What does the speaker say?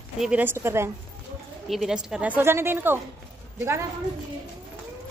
ये भी रेस्ट कर रहे हैं, ये भी रेस्ट कर रहा है। सो जाने दे इनको।